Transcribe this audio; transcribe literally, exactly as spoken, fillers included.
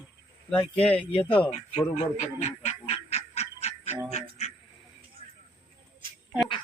ନା কে ইয়ে তো।